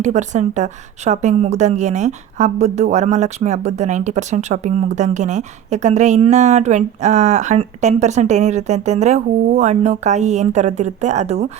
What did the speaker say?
90% shopping ಮುಗ್ದಂಗೆನೆ ಹಬ್ಬದ್ದು, Varamahalakshmi ಹಬ್ಬದ್ದು 90% shopping ಮುಗ್ದಂಗೆನೆ. ಯಾಕಂದರೆ ಇನ್ನು 10% ಏನಿರುತ್ತೆ ಅಂತಂದರೆ ಹೂವು, ಹಣ್ಣು, ಕಾಯಿ ಏನು ತರೋದಿರುತ್ತೆ ಅದು.